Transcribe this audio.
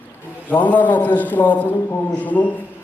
Jandarma Teşkilatı'nın kuruluşunun.